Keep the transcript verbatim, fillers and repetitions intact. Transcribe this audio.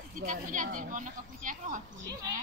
Hitted, hogy edzésben vannak a kutyák, rohadtul nincsenek.